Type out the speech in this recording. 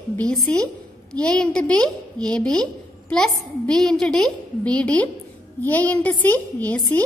BC, A into B AB plus B into D BD, A into C AC.